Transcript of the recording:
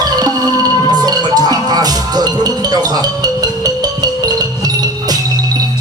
ทรงบัญชาการเถิดพระพุทธเจ้าค่ะ